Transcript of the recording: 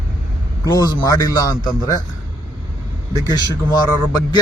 Close ಮಾಡಿಲ್ಲ ಅಂತಂದ್ರೆ ಡಿ.ಕೆ. ಶಿವಕುಮಾರ್ ಅವರ ಬಗ್ಗೆ.